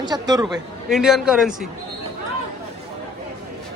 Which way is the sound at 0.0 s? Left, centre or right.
Centre.